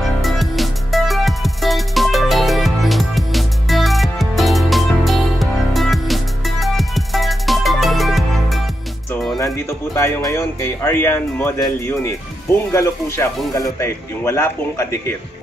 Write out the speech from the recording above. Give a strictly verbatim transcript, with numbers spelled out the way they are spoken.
So, nandito po tayo ngayon kay Arian Model Unit. Bungalow po siya, bungalow type, yung wala pong kadikit.